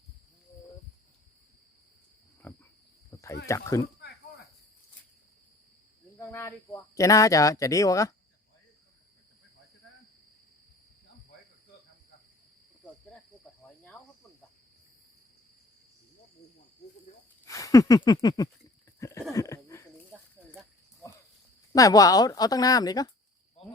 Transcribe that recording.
ครับ รถไถจักรขึ้น ดึงข้างหน้าดีกว่า เจน่าจะดีกว่ากะ เกิดจะได้กูก็ถอยเงาครับมันกะ ไหนว่าเอาตั้งน้ำนี่ก็